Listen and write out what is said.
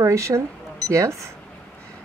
Yes?